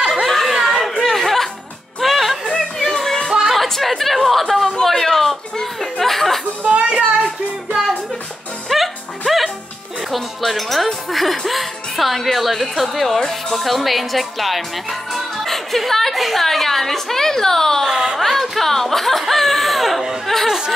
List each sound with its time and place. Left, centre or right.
0.0 s chatter: centre
0.7 s music: centre
2.4 s music: centre
3.5 s chatter: centre
4.8 s a sound: centre
6.6 s a sound: right
7.2 s child singing: centre
8.6 s music: centre
10.1 s a woman's voice: centre